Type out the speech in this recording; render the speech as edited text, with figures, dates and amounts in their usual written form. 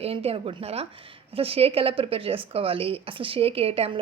ఏంటి అనుకుంటున్నారా? అసలు షేక్ ఎలా ప్రిపేర్ చేసుకోవాలి, అసలు షేక్ ఏ టైంలో